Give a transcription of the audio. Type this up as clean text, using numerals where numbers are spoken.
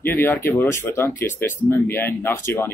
Եվ իհարկե որոշ վտանգ ես տեսնում եմ միայն Նախճեւանի։